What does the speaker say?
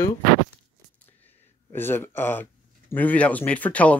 Is a movie that was made for television.